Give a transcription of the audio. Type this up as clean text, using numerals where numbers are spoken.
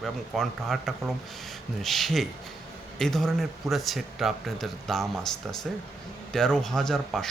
এবং কণ্ঠহারটা কলম সেই এই ধরনের পুরো সেটটা আপনাদের দাম আসতেছে 13,500।